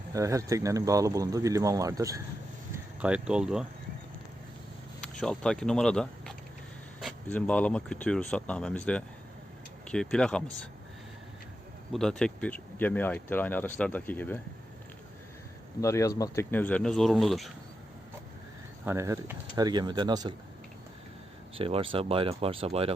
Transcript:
Her teknenin bağlı bulunduğu bir liman vardır. Kayıtlı olduğu. Şu alttaki numara da bizim bağlama kütüğü ruhsatnamemizdeki plakamız. Bu da tek bir gemiye aittir. Aynı araçlardaki gibi. Bunları yazmak tekne üzerine zorunludur. Hani her gemide nasıl şey varsa, bayrak varsa bayrak.